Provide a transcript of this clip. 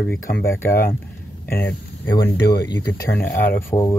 Come back on, and it wouldn't do it. You could turn it out of four-wheel.